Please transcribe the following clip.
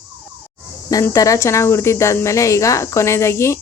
ನಂತರ ಚೆನ್ನಾಗಿ ಹುರಿದಿದ್ದಾದಮೇಲೆ ಈಗ ಕೊನೆಯದಾಗಿ.